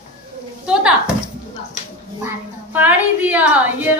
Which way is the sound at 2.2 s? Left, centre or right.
Centre.